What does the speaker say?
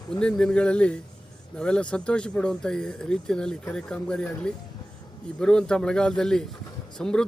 ಮುಂದಿನ ದಿನಗಳಲ್ಲಿ ನಾವೆಲ್ಲ ಸಂತೋಷ ಪಡುವಂಥ ರೀತಿಯಲ್ಲಿ ಕೆರೆ ಕಾಮಗಾರಿ ಆಗಲಿ, ಈ ಬರುವಂಥ ಮಳೆಗಾಲದಲ್ಲಿ ಸಮೃದ್ಧ.